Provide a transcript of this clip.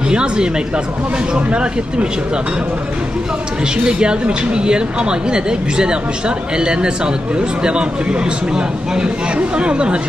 Yazın yemek lazım ama ben çok merak ettiğim için tabii. Şimdi geldim için bir yiyelim ama yine de güzel yapmışlar. Ellerine sağlık diyoruz. Devam ki bismillah. Şuradan aldım hacı.